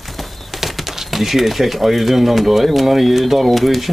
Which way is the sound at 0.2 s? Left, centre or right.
Centre.